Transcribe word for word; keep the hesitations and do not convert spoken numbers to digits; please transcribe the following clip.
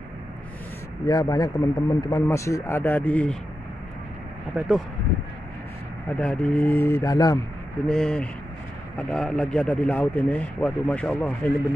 Ya banyak teman-teman, cuman masih ada di apa itu? Ada di dalam. Ini ada lagi ada di laut ini. Waduh, masya Allah, ini benar.